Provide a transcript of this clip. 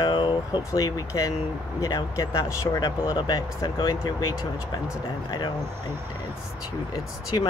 Hopefully we can, you know, get that shored up a little bit, because I'm going through way too much Benzodent. It's too